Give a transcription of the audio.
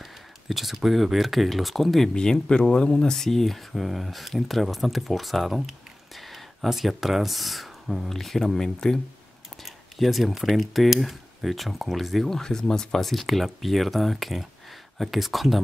De hecho, se puede ver que lo esconde bien, pero aún así entra bastante forzado hacia atrás ligeramente y hacia enfrente. De hecho, como les digo, es más fácil que la pierda que a que esconda.